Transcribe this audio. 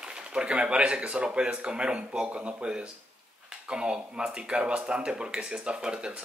Porque me parece que solo puedes comer un poco, no puedes como masticar bastante porque sí está fuerte el sabor.